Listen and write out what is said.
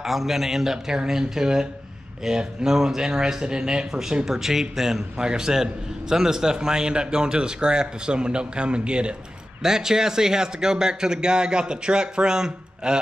I'm gonna end up tearing into it. If no one's interested in it for super cheap, then like I said, some of the stuff might end up going to the scrap if someone don't come and get it. That chassis has to go back to the guy I got the truck from.